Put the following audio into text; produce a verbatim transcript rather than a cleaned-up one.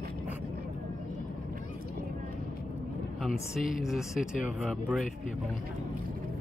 Annecy is a city of uh, brave people.